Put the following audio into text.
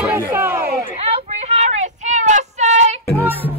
Elbury Harris, hear us say.